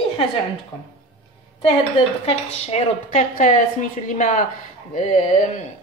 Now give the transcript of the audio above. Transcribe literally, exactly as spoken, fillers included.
اي حاجة عندكم. حتى هاد دقيق الشعير والدقيق سميتو اللي ما.